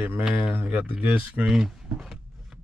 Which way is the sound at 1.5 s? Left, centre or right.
Centre.